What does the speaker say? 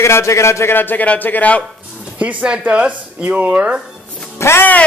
Check it out, check it out, check it out, check it out, check it out. He sent us your pants.